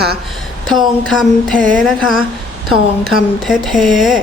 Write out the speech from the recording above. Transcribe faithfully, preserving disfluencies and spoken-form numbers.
ทองคำแท้นะคะ ทองคำแท้ๆ